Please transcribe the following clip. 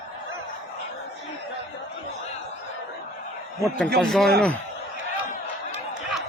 Muaj ceem tas zog li na.